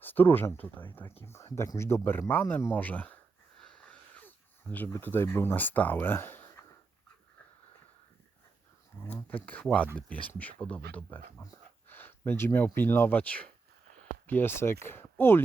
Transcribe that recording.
Stróżem tutaj takim, jakimś dobermanem może, żeby tutaj był na stałe. No, tak ładny pies, mi się podoba doberman. Będzie miał pilnować piesek uli.